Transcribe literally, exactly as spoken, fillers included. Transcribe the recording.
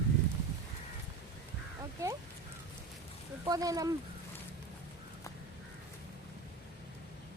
Okay, இப்போதே நம்.